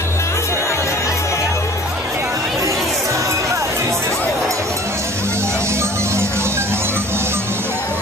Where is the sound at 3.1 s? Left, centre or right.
Right.